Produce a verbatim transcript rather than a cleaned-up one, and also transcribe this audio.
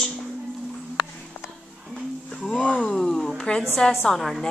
Ooh, princess on our neck.